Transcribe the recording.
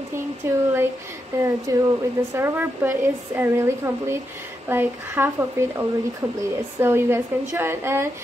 Thing to like do with the server, but it's really complete, like half of it already completed, so you guys can join. And